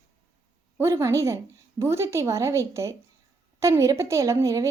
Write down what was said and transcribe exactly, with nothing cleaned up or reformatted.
ஒரு மனிதன் பூதத்தை வர வைத்து தன் விருப்பத்தை எல்லாம் நிறைவே.